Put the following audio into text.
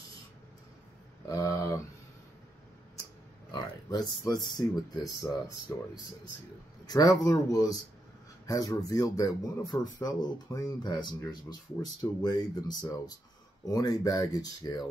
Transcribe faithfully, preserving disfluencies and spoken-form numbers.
Uh, all right, let's let's see what this uh, story says here. The traveler was has revealed that one of her fellow plane passengers was forced to weigh themselves on a baggage scale.